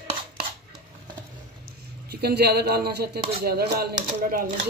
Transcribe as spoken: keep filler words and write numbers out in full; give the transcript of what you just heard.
Chicken ज़्यादा डालना चाहते हैं तो ज़्यादा डाल लें, थोड़ा डालना।